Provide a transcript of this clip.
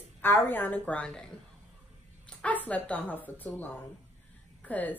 Ariana Grande. I slept on her for too long because